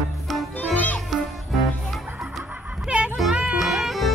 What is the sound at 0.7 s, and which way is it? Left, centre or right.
Music, left.